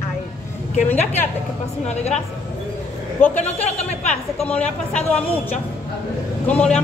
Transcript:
A él. Que venga aquí antes que pase una desgracia. Porque no quiero que me pase como le ha pasado a muchas, como le ha